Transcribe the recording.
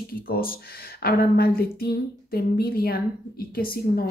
Psíquicos, hablan mal de ti, te envidian. ¿Y qué signo?